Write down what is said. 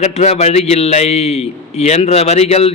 அகற்ற வழியில்லை என்ற வரிகள்.